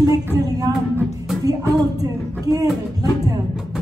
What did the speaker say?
שמעקט דער ים ווי אַלטע, געלע בלעטער.